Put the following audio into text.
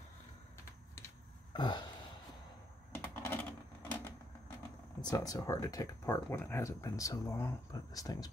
It's not so hard to take apart when it hasn't been so long, but this thing's